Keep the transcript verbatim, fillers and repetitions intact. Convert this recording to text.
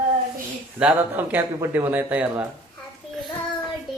दादा, थांब की, हॅपी बर्थडे म्हणाय तयार राहा. Happy birthday.